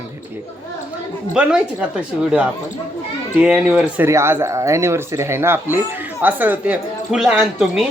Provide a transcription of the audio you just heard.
भेटली. बनवायची का तशी व्हिडिओ आपण? ती ॲनिव्हर्सरी, आज ॲनिव्हर्सरी आहे ना आपली, असं ते फुलं आणतो मी.